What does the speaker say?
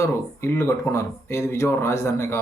ఇల్లు కట్టుకున్నారు. ఏది విజయవాడ రాజధాని.